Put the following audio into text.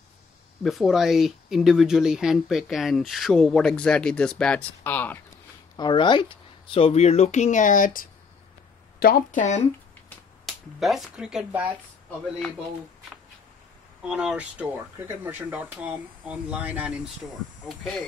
Before I individually handpick and show what exactly these bats are. All right, so we are looking at top 10 best cricket bats available on our store, cricketmerchant.com, online and in store. Okay,